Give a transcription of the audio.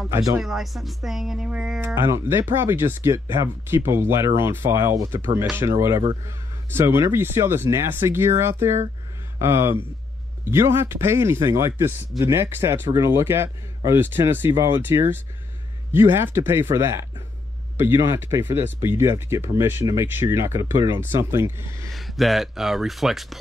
I don't licensed thing anywhere. I don't. They probably just keep a letter on file with the permission or whatever. So whenever you see all this NASA gear out there, you don't have to pay anything. Like this, the next hats we're going to look at are those Tennessee Volunteers. You have to pay for that, but you don't have to pay for this. But you do have to get permission to make sure you're not going to put it on something that reflects.